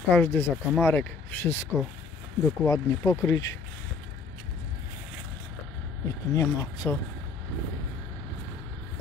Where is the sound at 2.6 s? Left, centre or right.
Centre.